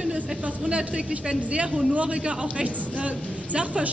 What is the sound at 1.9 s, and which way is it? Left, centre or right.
Speech, right.